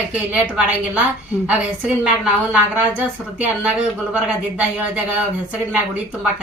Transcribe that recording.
Late ಮಾಡಂಗಿಲ್ಲ. ಅವ್ರ ಹೆಸರಿನ ಮ್ಯಾಗ ನಾವು ನಾಗರಾಜ ಶ್ರುತಿ ಅನ್ನಾಗ ಗುಲ್ಬರ್ಗದಿದ್ದ ಹೇಳ್ದಾಗ ಅವ್ರ ಹೆಸರಿನ ಮ್ಯಾಗ ಉಡಿ ತುಂಬಾಕ.